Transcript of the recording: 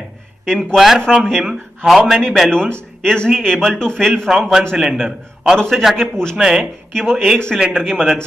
Inquire from him how many balloons is he able to fill from one cylinder, और उससे जाके पूछना है कि वो एक सिलेंडर की मदद।